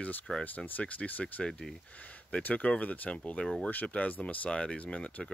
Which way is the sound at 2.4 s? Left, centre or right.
Left.